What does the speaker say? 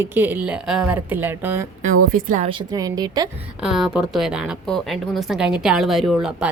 ഇല്ല, വരത്തില്ല കേട്ടോ. ഓഫീസിലെ ആവശ്യത്തിന് വേണ്ടിയിട്ട് പുറത്തു പോയതാണ്. അപ്പോൾ 2-3 ദിവസം കഴിഞ്ഞിട്ടേ ആൾ വരുള്ളൂ. അപ്പോൾ.